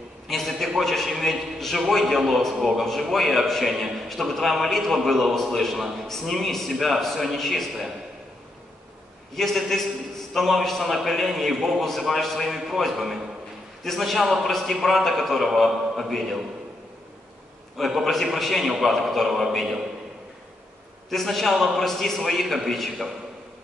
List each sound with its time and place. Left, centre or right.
0.3 s a man's voice: centre
9.3 s a man's voice: centre
17.7 s a man's voice: centre
21.1 s a man's voice: centre